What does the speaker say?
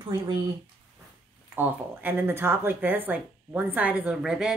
Completely awful. And then the top like this, like one side is a ribbon.